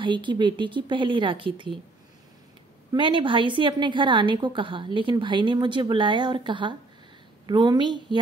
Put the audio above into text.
भाई की बेटी की पहली राखी थी। मैंने भाई से अपने घर आने को कहा, लेकिन भाई ने मुझे बुलाया और कहा, रोमी।